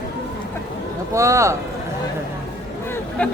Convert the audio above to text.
Ano po?